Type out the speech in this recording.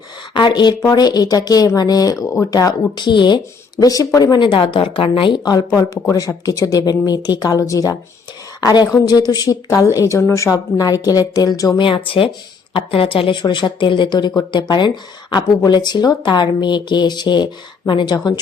আর এরপরে এটাকে মানে ওটা উঠিয়ে বেশি পরিমাণে দেওয়ার দরকার নাই, অল্প অল্প করে সবকিছু দেবেন, মেথি, কালো জিরা। আর এখন যেহেতু শীতকাল এই জন্য সব নারকেলের তেল জমে আছে, আপনারা চাইলে সরিষার তেল দিয়ে তৈরি করতে পারেন। আপু বলেছিল তার মেয়েকে এসে মানে যখন